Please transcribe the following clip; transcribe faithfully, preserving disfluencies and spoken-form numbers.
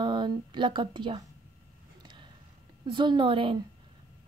लक़ब दिया। ज़ुलनूरैन।